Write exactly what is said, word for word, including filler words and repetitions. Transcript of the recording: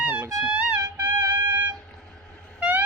ভালো লাগছে।